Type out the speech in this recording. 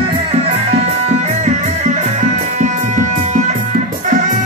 (no speech)